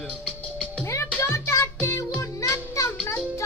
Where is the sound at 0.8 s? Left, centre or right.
Left.